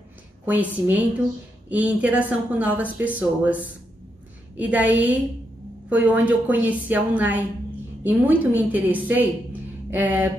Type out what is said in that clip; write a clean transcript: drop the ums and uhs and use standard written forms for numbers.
Conhecimento e interação com novas pessoas. E daí foi onde eu conheci a UNAI e muito me interessei.